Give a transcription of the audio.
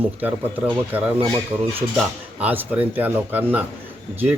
मुखत्यारपत्र व करारनामा करूनसुद्धा आजपर्यंत त्या लोकांना जे.